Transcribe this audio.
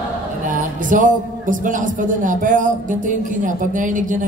Na, gusto ko, mas malakas pa doon ha. Pero ganito yung key niya. Pag narinig niya na.